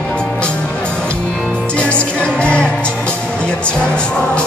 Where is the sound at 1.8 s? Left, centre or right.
Centre.